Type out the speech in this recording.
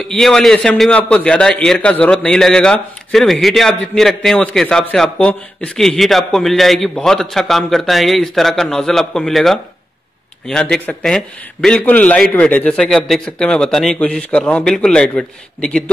ये वाली SMD में आपको ज्यादा एयर का जरूरत नहीं लगेगा, सिर्फ हीट आप जितनी रखते हैं उसके हिसाब से आपको इसकी हीट आपको मिल जाएगी। बहुत अच्छा काम करता है ये। इस तरह का नोजल आपको मिलेगा, यहाँ देख सकते हैं, बिल्कुल लाइट वेट है, जैसा कि आप देख सकते हैं, मैं बताने की कोशिश कर रहा हूँ, बिल्कुल लाइट वेट। देखिए।